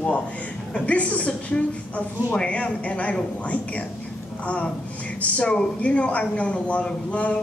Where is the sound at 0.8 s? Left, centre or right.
Left.